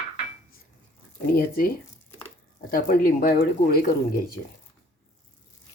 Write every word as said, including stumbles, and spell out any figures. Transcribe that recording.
आणि ह्याचे आता आपण लिंबा एवढे गोळे करून घ्यायचे.